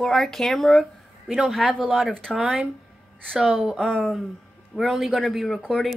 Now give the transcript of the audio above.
For our camera, we don't have a lot of time, so we're only going to be recording.